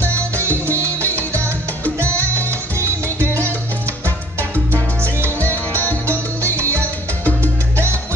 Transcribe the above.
Te di mi vida, te di mi querer. Sin embargo, un día te